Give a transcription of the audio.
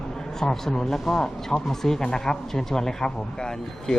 สนับสนุนแล้วก็ช็อปมาซื้อกันนะครับ เชิญชวนเลยครับผม การ